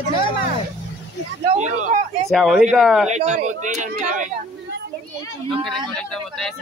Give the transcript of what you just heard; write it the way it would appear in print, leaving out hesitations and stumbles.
Lo único es O sea, ahorita. Botellas, mire, ve. Los que recolectan botellas.